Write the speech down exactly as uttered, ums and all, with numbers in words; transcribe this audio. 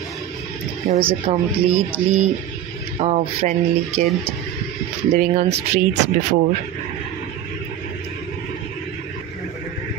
He was a completely uh, friendly kid living on streets before.